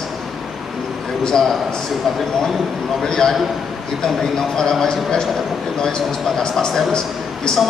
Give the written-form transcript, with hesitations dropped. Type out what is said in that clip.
usar seu patrimônio imobiliário e também não fará mais empréstimo, até porque nós vamos pagar as parcelas, que são